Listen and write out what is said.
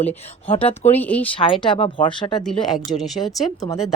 হঠাৎ করেই এই সায়টা বা ভরসাটা দিল একজনই, সে হচ্ছে তোমাদের।